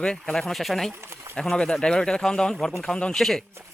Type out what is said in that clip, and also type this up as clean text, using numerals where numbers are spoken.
খেলা এখনো শেষ হয় নাই, এখন হবে ড্রাইভার ওইটার খাওয়ান দাওয়ান, ভরপুর খাওয়ান দাওয়ান শেষে।